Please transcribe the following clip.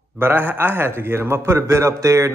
But I had to get them. I put a bid up there.